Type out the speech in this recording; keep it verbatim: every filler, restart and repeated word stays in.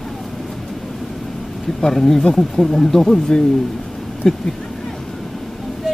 Keeper ni va huphurh awm dawn ve.